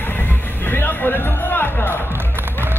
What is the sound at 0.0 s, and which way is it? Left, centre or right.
Music, left.